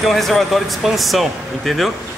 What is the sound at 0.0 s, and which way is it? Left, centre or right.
A man's voice, centre.